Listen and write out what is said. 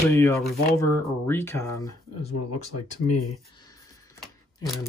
The Revolver Recon is what it looks like to me. And